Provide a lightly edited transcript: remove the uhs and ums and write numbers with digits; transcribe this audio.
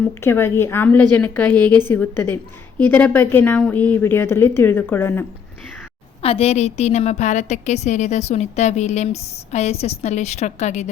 ಮುಖ್ಯವಾಗಿ ಆಮ್ಲಜನಕ ಹೇಗೆ ಸಿಗುತ್ತದೆ, ಇದರ ಬಗ್ಗೆ ನಾವು ಈ ವಿಡಿಯೋದಲ್ಲಿ ತಿಳಿದುಕೊಳ್ಳೋಣ. ಅದೇ ರೀತಿ ನಮ್ಮ ಭಾರತಕ್ಕೆ ಸೇರಿದ ಸುನೀತಾ ವಿಲಿಯಮ್ಸ್ ISSನಲ್ಲಿ ಸ್ಟಕ್ ಆಗಿದ್ದರು.